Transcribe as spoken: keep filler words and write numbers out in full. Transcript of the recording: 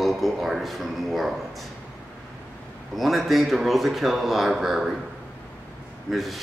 Local artists from New Orleans. I want to thank the Rosa Keller Library, Missus